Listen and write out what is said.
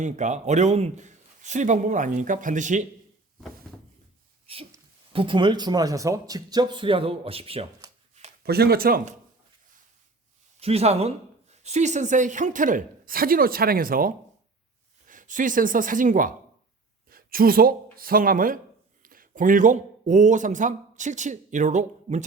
아니니까, 어려운 수리 방법은 아니니까 반드시 부품을 주문하셔서 직접 수리하도록 하십시오. 보시는 것처럼 주의사항은 수위 센서의 형태를 사진으로 촬영해서 수위 센서 사진과 주소, 성함을 010-5533-7715로 문자.